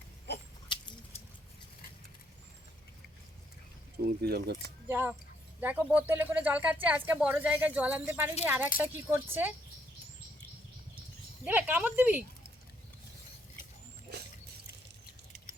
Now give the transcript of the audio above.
চুমুতে জল খাচ্ছে। যাও দেখো বোতলে করে জল খাচ্ছে। আজকে বড় জায়গায় জল আনতে পারিনি। আর একটা কি করছে, দেবে কামড় দিবি।